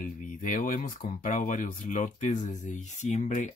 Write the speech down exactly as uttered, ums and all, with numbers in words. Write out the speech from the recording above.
El video. Hemos comprado varios lotes desde diciembre.